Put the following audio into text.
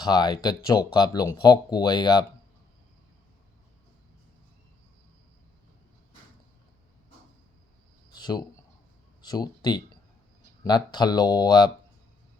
ถ่ายกระจกครับหลวงพ่อกวยครับ ชุติ นัทโลครับ